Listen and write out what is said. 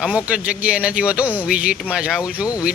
અમુક જ જગ્યાએ નથી હોતું. હું વિઝિટમાં જાઉં છું.